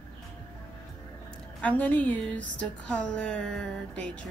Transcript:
I'm going to use the color Daydream.